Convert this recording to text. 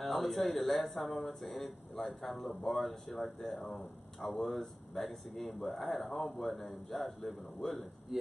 I'm gonna tell you the last time I went to any like kind of little bars and shit like that. I was back in Seguin, but I had a homeboy named Josh living in Woodlands.